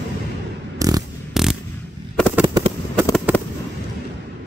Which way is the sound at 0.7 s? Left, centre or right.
Centre.